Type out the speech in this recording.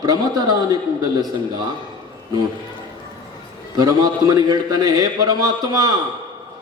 ಪ್ರಮತರಾನೆ ಕೂಡಲ ಸಂಗ. ನೋಡಿ, ಪರಮಾತ್ಮನಿಗೆ ಹೇಳ್ತಾನೆ, ಹೇ ಪರಮಾತ್ಮ,